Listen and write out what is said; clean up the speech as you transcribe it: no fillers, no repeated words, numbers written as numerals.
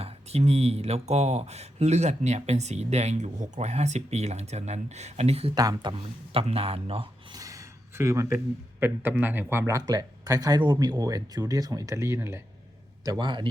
ที่นี่แล้วก็เลือดเนี่ยเป็นสีแดงอยู่ 650 ปีหลังจากนั้น อันนี้คือตามตำนานเนาะ คือมันเป็นตำนานแห่งความรักแหละ คล้ายๆโรมิโอ and Juliet ของอิตาลีนั่นแหละ แต่ว่าอันนี้